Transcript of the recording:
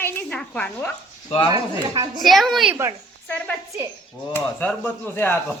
નહીં નાખવાનું હો. તો આ શું છે? છે હું ઈ પણ. શરબત છે. ઓ, શરબત નું છે આ તો.